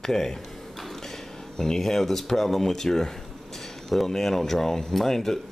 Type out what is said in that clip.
Okay, when you have this problem with your little Nanodrone, mine